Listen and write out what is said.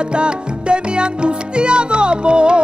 De mi angustiado amor.